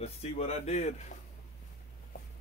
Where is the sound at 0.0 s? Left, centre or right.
Left.